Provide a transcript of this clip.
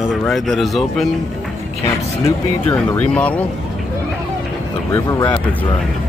Another ride that is open, Camp Snoopy during the remodel, the River Rapids run.